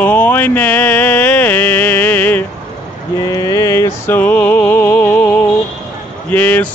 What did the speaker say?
Yesu.